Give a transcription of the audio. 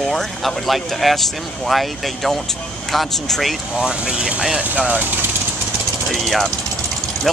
I would like to ask them why they don't concentrate on the